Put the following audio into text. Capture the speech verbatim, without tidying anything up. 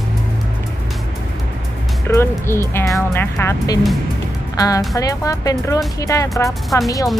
รุ่น อี แอล นะคะ เป็น เขาเรียกว่าเป็นรุ่นที่ได้รับความนิยม